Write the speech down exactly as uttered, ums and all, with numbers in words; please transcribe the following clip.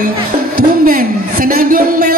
Drum Band Senandung.